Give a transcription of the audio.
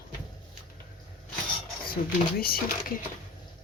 Собі висівки.